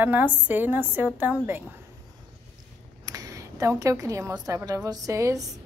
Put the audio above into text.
Nascer, nasceu também. Então, o que eu queria mostrar pra vocês.